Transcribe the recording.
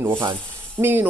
罗盘，命运。